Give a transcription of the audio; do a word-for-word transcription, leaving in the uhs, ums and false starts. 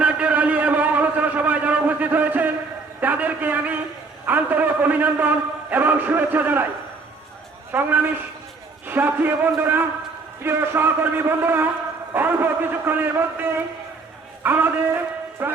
Rally এবং আলোচনা সভায় যারা উপস্থিত হয়েছেন, তাদেরকে আমি আন্তরিক অভিনন্দন এবং শুভেচ্ছা জানাই। সংগ্রামী সাথী বন্ধুরা, প্রিয় সহকর্মী বন্ধুরা, অল্প কিছুক্ষণের মধ্যে আমাদের।